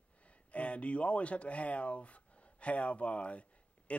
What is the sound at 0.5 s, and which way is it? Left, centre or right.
Speech, left.